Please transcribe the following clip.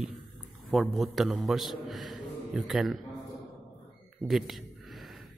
For both the numbers you can get.